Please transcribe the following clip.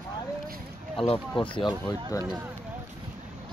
আলাপ করছি অল্প একটুখানি।